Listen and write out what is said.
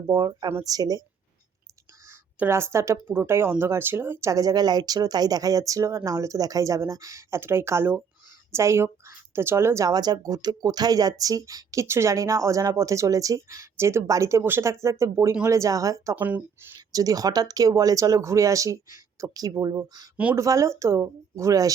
বর, আমার ছেলে। তো রাস্তাটা পুরোটাই অন্ধকার ছিল, জায়গায় জায়গায় লাইট ছিল তাই দেখা যাচ্ছিলো, না হলে তো দেখাই যাবে না, এতটাই কালো। যাই হোক, তো চলো যাওয়া যাক ঘুরতে। কোথায় যাচ্ছি কিচ্ছু জানি না, অজানা পথে চলেছি। যেহেতু বাড়িতে বসে থাকতে থাকতে বোরিং হলে যা হয়, তখন যদি হঠাৎ কেউ বলে চলো ঘুরে আসি, তো কী বলবো, মুড ভালো তো ঘুরে আসি।